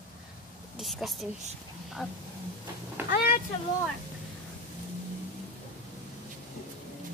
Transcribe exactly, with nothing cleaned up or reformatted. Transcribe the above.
Disgusting. I have some more.